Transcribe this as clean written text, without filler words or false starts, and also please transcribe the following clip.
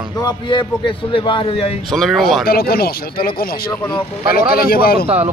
No a pie porque son de barrio de ahí. Son del mismo barrio. ¿Usted lo conoce? ¿Usted lo conoce? Sí, yo lo conozco. ¿Qué es lo que le llevaron?